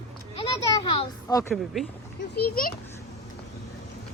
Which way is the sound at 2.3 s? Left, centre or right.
Left.